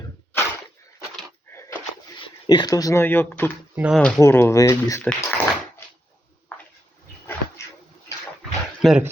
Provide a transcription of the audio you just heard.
І хто знає, як тут на гору вилізти. Мерик.